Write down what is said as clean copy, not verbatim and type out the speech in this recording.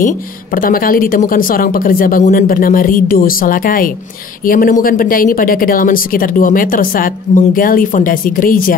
Pertama kali ditemukan seorang pekerja bangunan bernama Rido Solakai. Ia menemukan benda ini pada kedalaman sekitar 2 meter saat menggali fondasi gereja.